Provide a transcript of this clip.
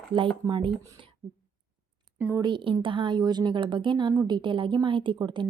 Like ಮಾಡಿ. ನೋಡಿ, ಇಂತಹ ಯೋಜನೆಗಳ ಬಗ್ಗೆ ನಾನು ಡೀಟೇಲಾಗಿ ಮಾಹಿತಿ ಕೊಡ್ತೇನೆ.